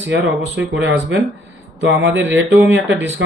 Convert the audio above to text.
Share অবশ্যই করে আসবেন। তো আমাদের রেটও আমি একটা ডিসকাউন্ট।